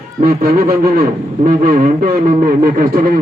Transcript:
మీ తల్లిదండ్రులు మీకు ఎంతో మీ కష్టపడి.